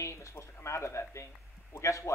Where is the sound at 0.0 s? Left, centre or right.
Left.